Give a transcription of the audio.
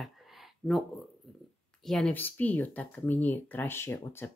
Ну, я не вспію, так мені краще оце.